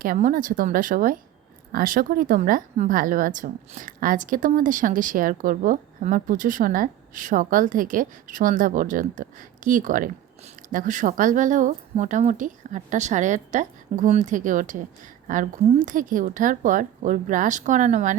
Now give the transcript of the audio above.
কেমন আছো তোমরা সবাই? আশা করি তোমরা ভালো আছো। আজকে তোমাদের সঙ্গে শেয়ার করব আমার পুচু সোনার সকাল থেকে সন্ধ্যা পর্যন্ত কি করে। দেখো, সকালবেলাও মোটামুটি 8টা 8:30 ঘুম থেকে ওঠে। আর ঘুম থেকে ওঠার পর ওর ব্রাশ করানো মানে।